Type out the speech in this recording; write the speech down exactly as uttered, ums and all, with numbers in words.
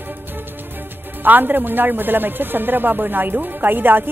ஆந்திர முன்னாள் முதலமைச்சர் சந்திரபாபு நாயுடு கைதாகி.